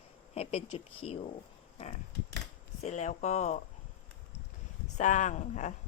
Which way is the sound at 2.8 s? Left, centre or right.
Left.